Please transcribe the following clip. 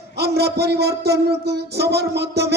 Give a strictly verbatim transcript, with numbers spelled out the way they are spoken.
আমরা পরিবর্তন সবার মাধ্যমে।